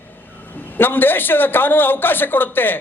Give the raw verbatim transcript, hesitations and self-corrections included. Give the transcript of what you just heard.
ನಮ್ಮ ದೇಶದ ಕಾನೂನು ಅವಕಾಶ ಕೊಡುತ್ತೆ.